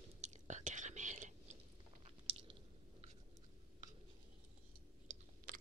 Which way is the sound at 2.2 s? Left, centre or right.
Right.